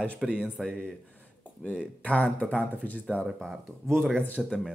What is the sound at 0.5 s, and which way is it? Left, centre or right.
Speech, centre.